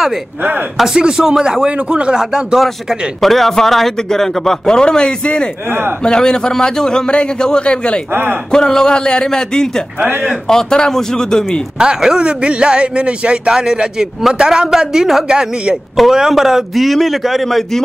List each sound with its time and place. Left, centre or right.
0.4 s speech: right
0.7 s speech: centre
2.6 s speech: centre
5.7 s speech: right
6.0 s speech: centre
8.1 s speech: right
8.5 s speech: centre
9.9 s speech: right
10.5 s speech: centre
11.8 s a man's voice: centre